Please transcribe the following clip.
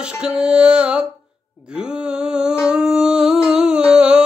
Qılıp.